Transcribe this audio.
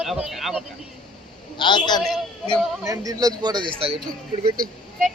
నేను దీంట్లో ఫోటో తీస్తాను. ఇప్పుడు పెట్టు.